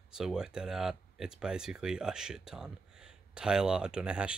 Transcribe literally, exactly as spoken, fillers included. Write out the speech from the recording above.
So I worked that out. It's basically a shit ton. Taylor, I don't know how she